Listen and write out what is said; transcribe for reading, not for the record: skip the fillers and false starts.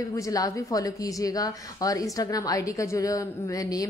मुझे लाजमी फॉलो कीजिएगा और इंस्टाग्राम आईडी का जो नेम।